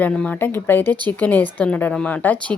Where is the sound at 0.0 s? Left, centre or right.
Centre.